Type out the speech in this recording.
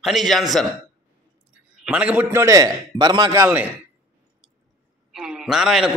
Honey Johnson మనకి పుట్టినోడే, Burma colony, Narayana.